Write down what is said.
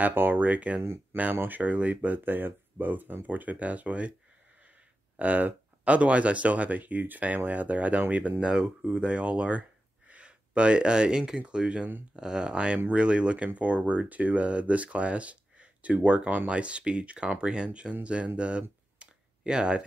Papaw Rick and Mamaw Shirley, but they have both unfortunately passed away. Otherwise, I still have a huge family out there. I don't even know who they all are. But in conclusion, I am really looking forward to this class to work on my speech comprehensions. And yeah, I think.